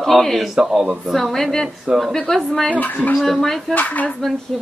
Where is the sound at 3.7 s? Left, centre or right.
Left.